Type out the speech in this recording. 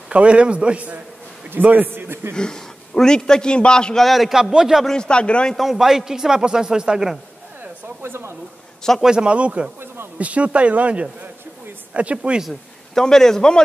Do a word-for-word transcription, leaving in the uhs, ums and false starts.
Cauê Lemos dois. É, eu tinha dois. Esquecido. O link tá aqui embaixo, galera. Acabou de abrir o Instagram, então vai. O que que você vai postar no seu Instagram? É, só coisa maluca. Só coisa maluca? Só coisa maluca. Estilo Tailândia. É, tipo isso. É tipo isso. Então, beleza. Vamos.